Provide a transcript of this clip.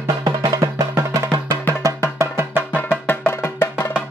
(no speech)